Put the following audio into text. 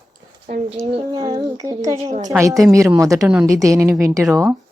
తండ్రిని అంగీకరించువారు. అయితే మీరు మొదట నుండి దేనిని వింటిరో.